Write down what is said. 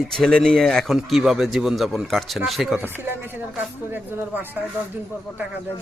ছেলে নিয়ে এখন কিভাবে জীবনযাপন কাটছেন সে কথা। সেলাই মেশিনের কাজ করে একজনের বাসায় 10 দিন পর পর টাকা দেয়।